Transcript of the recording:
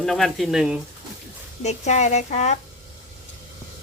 รางวัลที่หนึ่ง เด็กชายอะไรครับ